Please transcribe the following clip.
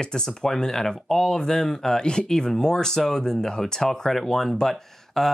Disappointment out of all of them, even more so than the hotel credit one, but